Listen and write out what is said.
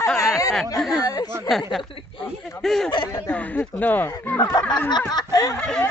No.